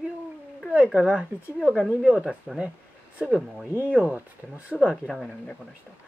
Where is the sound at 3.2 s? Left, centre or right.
Centre.